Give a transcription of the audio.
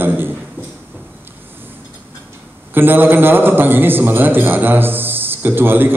Jambi. Kendala-kendala tentang ini sebenarnya tidak ada kecuali.